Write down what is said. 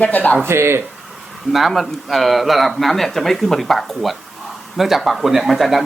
ก็จะดับ โอเค น้ำมันระดับน้ำเนี่ยจะไม่ขึ้นมาถึงปากขวด เนื่องจากปากขวดเนี่ยมันจะ